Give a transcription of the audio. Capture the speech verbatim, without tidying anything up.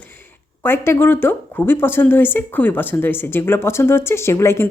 কয়েকটা গরু তো খুবই পছন্দ হয়েছে, খুবই পছন্দ হয়েছে। যেগুলো পছন্দ হচ্ছে সেগুলাই কিন্তু।